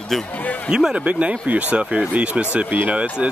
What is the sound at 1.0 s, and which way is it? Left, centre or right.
Speech, right.